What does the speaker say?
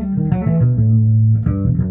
(no speech)